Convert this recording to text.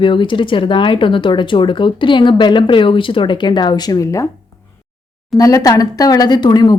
ഉപയോഗിച്ചിട്ട് ചെറുതായിട്ടൊന്ന് തുടച്ചു കൊടുക്കുക. ഒത്തിരി അങ്ങ് ബലം പ്രയോഗിച്ച് തുടയ്ക്കേണ്ട ആവശ്യമില്ല. നല്ല തണുത്ത വെള്ളത്തിൽ തുണി.